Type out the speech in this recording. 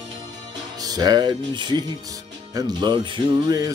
Satin sheets and luxury.